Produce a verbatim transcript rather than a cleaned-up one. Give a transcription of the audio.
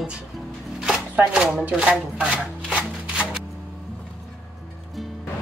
一起，蒜粒我们就单独放哈。